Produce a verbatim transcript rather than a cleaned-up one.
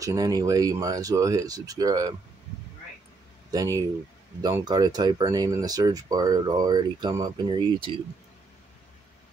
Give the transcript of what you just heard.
Anyway, you might as well hit subscribe. Right. Then you don't gotta type our name in the search bar, it'll already come up in your YouTube.